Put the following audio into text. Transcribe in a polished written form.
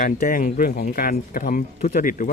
การแจ้งเรื่องของการกระทำทุจริตหรือว่า